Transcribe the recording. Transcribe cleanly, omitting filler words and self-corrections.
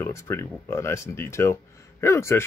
It looks pretty nice in detail. Here looks actually